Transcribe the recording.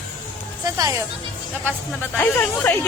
Saan tayo? Napasok na ba tayo? Ay, saan mo sa?